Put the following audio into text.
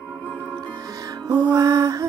Why?